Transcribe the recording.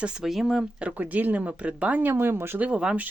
Своїми рукодільними придбаннями, можливо, вам.